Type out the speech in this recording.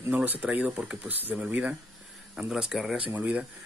No los he traído porque pues se me olvida. Ando las carreras, se me olvida.